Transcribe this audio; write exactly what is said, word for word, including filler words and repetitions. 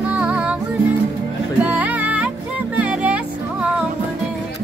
सही है।